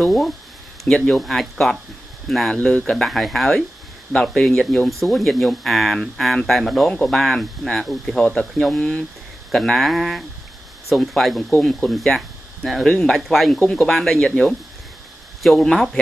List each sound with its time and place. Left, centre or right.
0.0 s speech: centre
0.8 s speech: centre
1.1 s speech: centre
2.5 s speech: centre
3.1 s speech: centre
8.2 s speech: centre
12.8 s speech: centre
13.3 s speech: centre